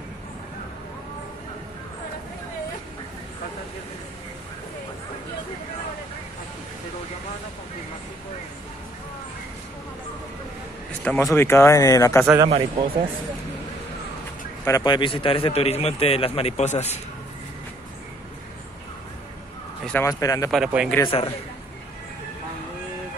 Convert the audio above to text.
Estamos ubicados en la Casa de las Mariposas para poder visitar ese turismo de las mariposas. Estamos esperando para poder ingresar.